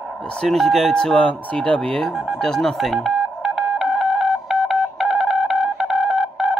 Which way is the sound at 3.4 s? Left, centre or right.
Centre.